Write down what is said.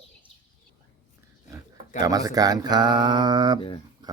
กราบนมัสการครับ